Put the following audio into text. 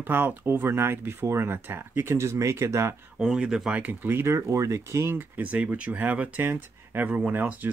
Out overnight before an attack. You can just make it that only the Viking leader or the king is able to have a tent. Everyone else just